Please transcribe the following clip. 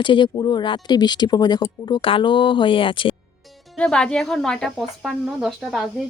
হচ্ছে যে পুরো রাত্রি বৃষ্টি পড়বো, দেখো পুরো কালো হয়ে আছে। বাজে এখন 9:55, 10টা বাজতেই।